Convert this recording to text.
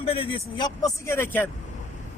Belediyesi'nin yapması gereken.